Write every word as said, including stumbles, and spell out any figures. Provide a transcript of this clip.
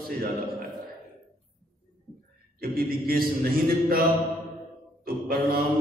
सबसे ज्यादा फायदा है, क्योंकि यदि केस नहीं निपटा तो परिणाम।